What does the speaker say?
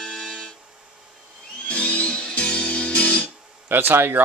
That's how your